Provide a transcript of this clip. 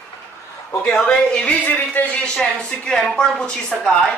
Okay, હવે એવી જ રીતે જે છે એમસીક્યુ એમ પણ પૂછી શકાય.